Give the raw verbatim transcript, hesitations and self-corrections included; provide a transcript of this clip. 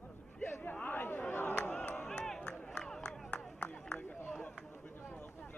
Jest!